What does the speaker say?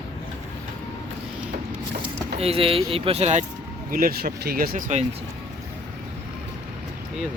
এই যে এই পাশের হাইটগুলোর সব ঠিক আছে, 6 ইঞ্চি, ঠিক আছে।